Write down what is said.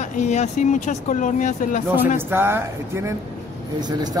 Y así muchas colonias de la zona. Se le está.